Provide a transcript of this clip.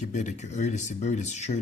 Beriki, öylesi, böylesi, şöyle.